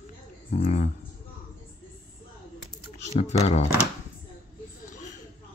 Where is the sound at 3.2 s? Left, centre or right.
Left.